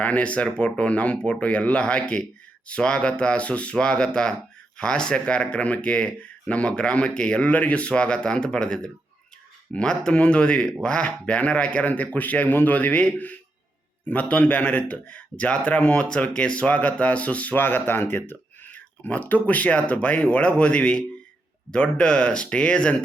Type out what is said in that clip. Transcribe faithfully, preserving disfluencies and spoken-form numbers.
ರಾಣೇಶ್ sir photo, ನಮ್ಮ photo ಎಲ್ಲ ಹಾಕಿ ಸ್ವಾಗತ ಸುಸ್ವಾಗತ, ಹಾಸ್ಯ ಕಾರ್ಯಕ್ರಮಕ್ಕೆ ನಮ್ಮ ಗ್ರಾಮಕ್ಕೆ ಎಲ್ಲರಿಗೂ ಸ್ವಾಗತ ಅಂತ ಬರೆದಿದ್ದರು. ಮತ್ತು ಮುಂದೆ ಹೋದ್ವಿ. ವಾಹ್, ಬ್ಯಾನರ್ ಹಾಕ್ಯಾರಂತೆ ಖುಷಿಯಾಗಿ ಮುಂದೆ ಹೋದ್ವಿ. ಮತ್ತೊಂದು ಬ್ಯಾನರ್ ಇತ್ತು, ಜಾತ್ರಾ ಮಹೋತ್ಸವಕ್ಕೆ ಸ್ವಾಗತ ಸುಸ್ವಾಗತ ಅಂತಿತ್ತು. ಮತ್ತು ಖುಷಿ ಆಯ್ತು. ಬೈ ಒಳಗೆ ಹೋದಿವಿ, ದೊಡ್ಡ ಸ್ಟೇಜ್ ಅಂತ.